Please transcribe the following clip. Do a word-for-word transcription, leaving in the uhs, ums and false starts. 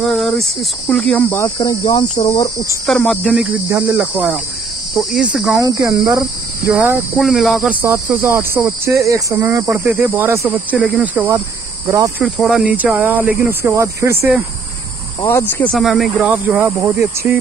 अगर इस स्कूल की हम बात करें, ज्ञान सरोवर उच्चतर माध्यमिक विद्यालय लखवाया, तो इस गांव के अंदर जो है कुल मिलाकर सात सौ से आठ सौ बच्चे एक समय में पढ़ते थे, बारह सौ बच्चे। लेकिन उसके बाद ग्राफ फिर थोड़ा नीचे आया, लेकिन उसके बाद फिर से आज के समय में ग्राफ जो है बहुत ही अच्छी।